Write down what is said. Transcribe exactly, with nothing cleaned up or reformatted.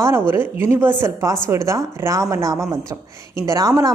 ஒரு universal password தான் ராமநாம மந்திரம். இந்த ராமநாம.